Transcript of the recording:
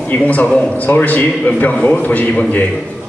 2040 서울시 은평구 도시기본계획.